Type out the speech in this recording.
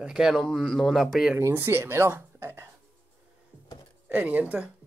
Perché non aprirli insieme, no? E niente.